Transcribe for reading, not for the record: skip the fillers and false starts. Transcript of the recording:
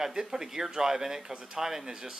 I did put a gear drive in it because the timing is just